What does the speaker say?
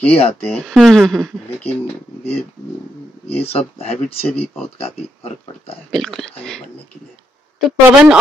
के आते हैं, लेकिन ये सब हैबिट से भी बहुत काफी फर्क पड़ता है बिल्कुल आगे बढ़ने के लिए। तो पवन।